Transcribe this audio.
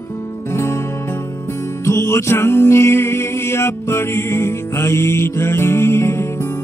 父ちゃんにやっぱり会いたい。